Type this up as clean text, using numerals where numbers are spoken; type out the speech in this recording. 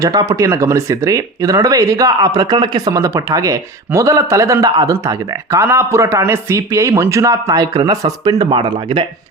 ಜಟಾಪಟಿಯನ್ನು ಗಮನಿಸಿದ್ರಿ. ಇದರ ನಡುವೆ ಇದೀಗ ಆ ಪ್ರಕರಣಕ್ಕೆ ಸಂಬಂಧಪಟ್ಟ ಹಾಗೆ ಮೊದಲ ತಲೆದಂಡ ಆದಂತಾಗಿದೆ. ಖಾನಾಪುರ ಠಾಣೆ ಸಿಪಿಐ ಮಂಜುನಾಥ್ ನಾಯಕರನ್ನ ಸಸ್ಪೆಂಡ್ ಮಾಡಲಾಗಿದೆ.